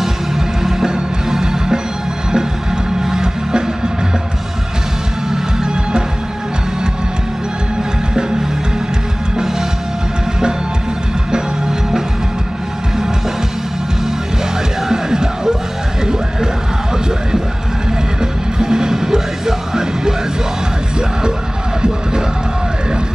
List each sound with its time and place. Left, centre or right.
1.3 s music: centre
14.8 s music: centre
18.2 s music: right